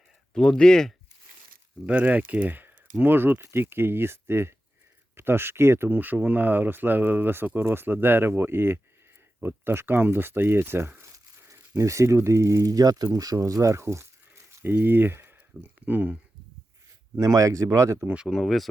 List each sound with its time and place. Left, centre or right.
0.3 s speech: centre
1.9 s speech: right
11.1 s a sound: right
11.8 s speech: right
13.1 s speech: right
14.6 s speech: right
15.6 s speech: right
17.2 s speech: right
18.3 s speech: centre